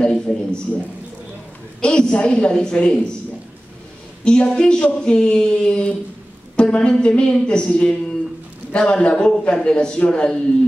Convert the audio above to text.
La diferencia. Esa es la diferencia. Y aquellos que permanentemente se llenaban la boca en relación al